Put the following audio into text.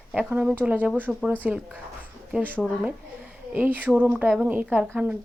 এখন আমি চলে যাব সুপুরা সিল্কের শোরুমে। এই শোরুমটা এবং এই কারখানা।